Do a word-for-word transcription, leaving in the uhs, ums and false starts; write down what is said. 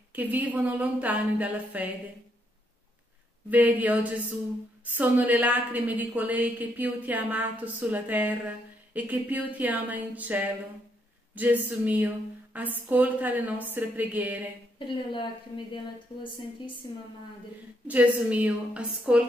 che vivono lontani dalla fede. Vedi, o oh Gesù, sono le lacrime di colei che più ti ha amato sulla terra e che più ti ama in cielo. Gesù mio, ascolta le nostre preghiere. Per le lacrime della tua Santissima Madre. Gesù mio, ascolta.